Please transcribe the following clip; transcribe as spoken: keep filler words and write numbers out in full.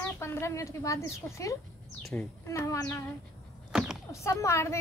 पंद्रह मिनट के बाद इसको फिर ठीक नहवाना है और सब मार दे।